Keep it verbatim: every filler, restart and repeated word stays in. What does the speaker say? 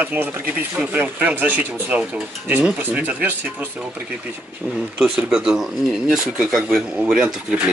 Можно прикрепить прям, прям к защите вот сюда вот его. Здесь mm-hmm. просверлить отверстие и просто его прикрепить. Mm-hmm. То есть, ребята, несколько как бы вариантов крепления.